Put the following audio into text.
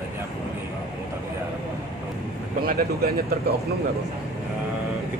Adanya pungli, pungutan liar. Bang, ada dugaannya ke oknum nggak, Bang?